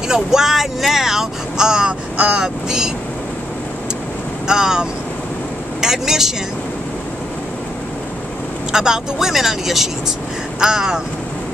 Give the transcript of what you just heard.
You know, why now the admission about the women under your sheets?